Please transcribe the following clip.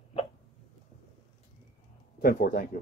10-4, thank you.